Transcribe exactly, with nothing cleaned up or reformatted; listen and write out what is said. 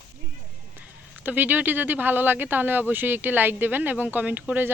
তো ভিডিওটি যদি ভালো লাগে তাহলে অবশ্যই একটি লাইক দেবেন এবং কমেন্ট করে।